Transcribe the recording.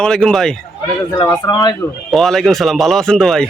আসসালামু আলাইকুম ভাই। ওয়ালাইকুম সালাম, আসসালামু আলাইকুম। ওয়ালাইকুম সালাম, ভালো আছেন তো ভাই?